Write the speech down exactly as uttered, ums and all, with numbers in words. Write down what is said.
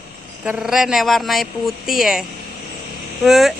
Keren ya, warnanya putih ya.